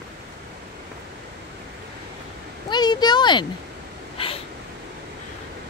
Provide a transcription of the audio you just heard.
What are you doing?